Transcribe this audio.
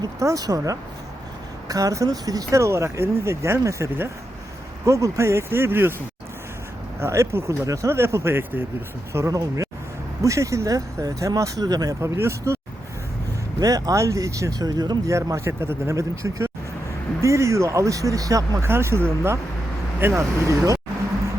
Olduktan sonra kartınız fiziksel olarak elinize gelmese bile Google Pay ekleyebiliyorsunuz. Ya Apple kullanıyorsanız Apple Pay ekleyebiliyorsunuz. Sorun olmuyor. Bu şekilde temassız ödeme yapabiliyorsunuz. Ve Aldi için söylüyorum. Diğer marketlerde denemedim çünkü. 1 euro alışveriş yapma karşılığında en az 1 euro.